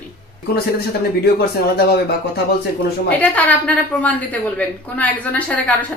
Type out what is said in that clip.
কোনো ছেলেদের সাথে আপনি ভিডিও করছেন আলাদাভাবে বা কথা বলছেন কোনো সময়? এটা তারা আপনারা প্রমাণ দিতে বলবেন, কোনো একজনের সাথে কারোর সাথে।